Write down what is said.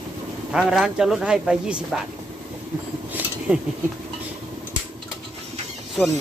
ทางร้านจะลดให้ไป 20 บาท ส่วน